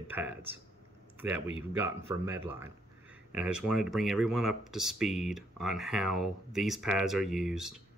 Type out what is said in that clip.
Pads that we've gotten from Medline. And I just wanted to bring everyone up to speed on how these pads are used.